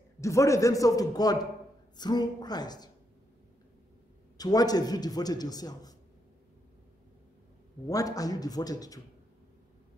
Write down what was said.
Devoted themselves to God through Christ. To what have you devoted yourself? What are you devoted to?